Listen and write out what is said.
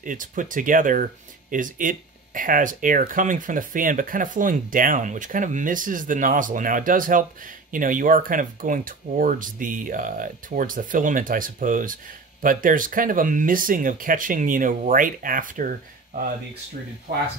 it's put together is it has air coming from the fan, but kind of flowing down, which kind of misses the nozzle. Now it does help, you know, you are kind of going towards the filament, I suppose, but there's kind of a missing of catching, you know, right after the extruded plastic.